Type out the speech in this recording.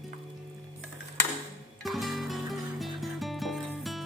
(no speech)